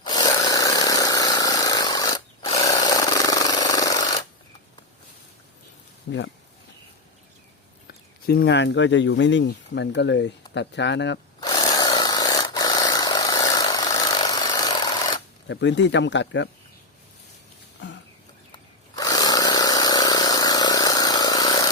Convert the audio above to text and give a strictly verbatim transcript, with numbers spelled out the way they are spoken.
นี่ครับ ชิ้นงานก็จะอยู่ไม่นิ่ง มันก็เลยตัดช้านะครับ แต่พื้นที่จำกัดครับ